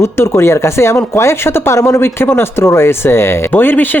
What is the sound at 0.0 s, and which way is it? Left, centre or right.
Speech, left.